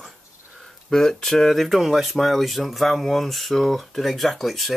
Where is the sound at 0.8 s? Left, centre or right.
Centre.